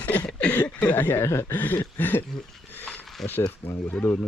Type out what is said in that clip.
Yeah. A chef, man, but you don't know.